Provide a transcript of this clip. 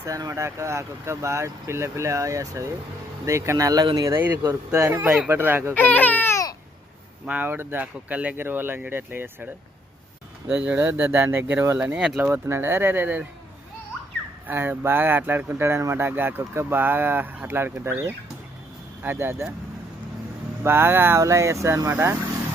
అనమాట. ఆ కుక్క బాగా పిల్ల పిల్ల చేస్తుంది. ఇది ఇక్కడ నల్లగా ఉంది కదా, ఇది కొరుకుతుందని భయపడి రాకోకుండా. మావాడు ఆ కుక్కల దగ్గర వాళ్ళని చూడు ఎట్లా చేస్తాడు. ఇదో చూడు, దాని దగ్గర వాళ్ళని ఎట్లా పోతున్నాడు. అరే అరే అరే, బాగా ఆటలాడుకుంటాడు అనమాట. ఆ కుక్క బాగా ఆటలాడుకుంటుంది. అదే అదే బాగా అవలా చేస్తుంది అనమాట.